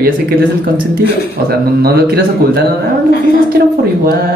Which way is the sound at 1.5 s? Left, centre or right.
Right.